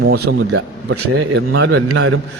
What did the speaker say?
മോശമൊന്നുമില്ല. പക്ഷേ എന്നാലും എല്ലാവരും.